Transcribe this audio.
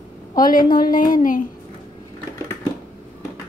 All in all na yan eh.